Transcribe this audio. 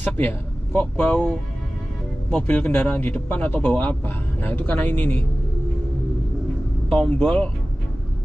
Asap ya, kok bau mobil kendaraan di depan atau bau apa? Nah, itu karena ini nih, tombol.